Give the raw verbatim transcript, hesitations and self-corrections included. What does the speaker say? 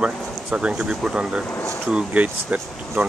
Are going to be put on the two gates that don't.